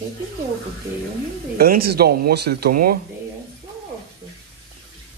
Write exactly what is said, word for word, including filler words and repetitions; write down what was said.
Você que deu, porque eu não dei. Antes do almoço ele tomou? Dei antes do almoço.